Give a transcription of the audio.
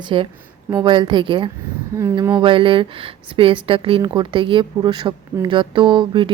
Mobile থেকে। মোবাইলের স্পেসটা ক্লিন করতে গিয়ে পুরো সব যত ভিডিও।